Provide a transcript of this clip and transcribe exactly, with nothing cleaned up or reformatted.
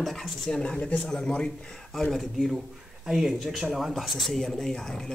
عندك حساسية من حاجة، تسأل المريض قبل ما تديله اي injection لو عنده حساسية من اي حاجة.